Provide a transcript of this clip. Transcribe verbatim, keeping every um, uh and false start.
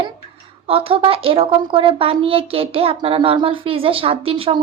অথবা এরকম করে বানিয়ে কেটে আপনারা নর্মাল ফ্রিজে সাত দিন।